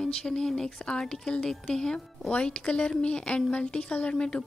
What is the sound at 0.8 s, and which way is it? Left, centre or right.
Speech, centre.